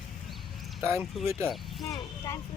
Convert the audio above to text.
Time খুব এটা। হ্যাঁ, টাইম।